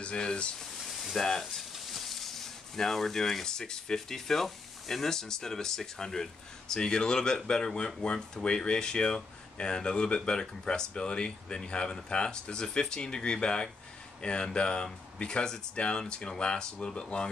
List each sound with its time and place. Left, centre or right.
0.0 s speech: left
1.9 s speech: centre; by 17.3 s left